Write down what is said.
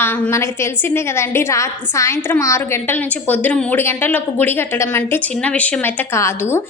మనకి తెలిసిందే కదండి, సాయంత్రం 6 గంటల నుంచి పొద్దున 3 గంటల లోపు గుడి కట్టడం అంటే చిన్న విషయం అయితే కాదు.